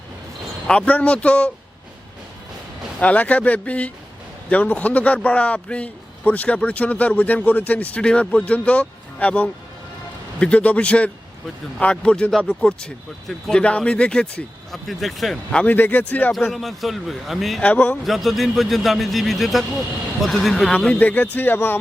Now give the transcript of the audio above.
আপনার মতো এলাকাব্যাপী যেমন খন্দকার পাড়া আপনি পরিষ্কার পরিচ্ছন্নতার অভিযান করেছেন স্টেডিয়ামের পর্যন্ত এবং বিদ্যুৎ অফিসের আগ পর্যন্ত আপনি করছেন, যেটা আমি দেখেছি। আপনি দেখছেন? আমি দেখেছি আপনার চলমান চলবে। আমি এবং যতদিন পর্যন্ত আমি জীবিত থাকবো ততদিন পর্যন্ত আমি দেখেছি এবং।